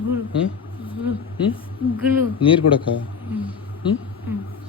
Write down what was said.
ಹ್ಞೂ ಹ್ಞೂ ನೀರು ಕೊಡಕ್ಕ? ಹ್ಞೂ.